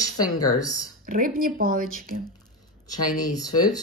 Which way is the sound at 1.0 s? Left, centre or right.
Right.